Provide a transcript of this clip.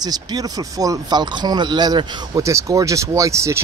This beautiful full Valcona leather with this gorgeous white stitching.